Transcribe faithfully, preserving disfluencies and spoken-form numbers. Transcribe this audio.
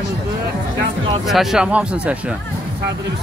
Çəkirəm, hamısını çəkirəm.